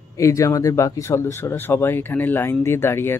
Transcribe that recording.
এই যে আমাদের বাকি সদস্যরা সবাই এখানে লাইন দিয়ে দাঁড়িয়ে।